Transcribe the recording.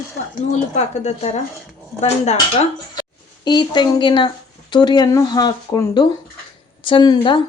ನೂಲು ಪಾಕದ ಥರ ಬಂದಾಗ ಈ ತೆಂಗಿನ ತುರಿಯನ್ನು ಹಾಕ್ಕೊಂಡು ಚಂದ.